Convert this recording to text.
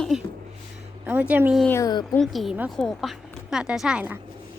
แล้วก็จะมีปุ้งกี่แมคโครปะน่าจะใช่นะ